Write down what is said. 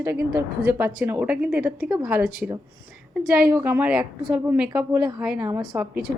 কিন্তু আর খুঁজে পাচ্ছি না, ওটা কিন্তু এটার থেকে ভালো ছিল। যাই হোক, আমার একটু স্বল্প মেকআপ হলে হয় না, আমার সব কিছু।